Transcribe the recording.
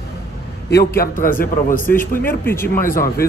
Eu quero trazer para vocês, primeiro pedir mais uma vez